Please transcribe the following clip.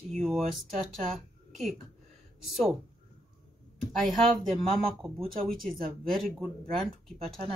Your starter cake. So I have the Mama Kombucha, which is a very good brand. Ukipatana.